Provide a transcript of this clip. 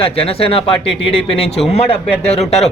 Janasena party TDP నుంచి ఉమ్మడి అభ్యర్థి ఎవరు ఉంటారు?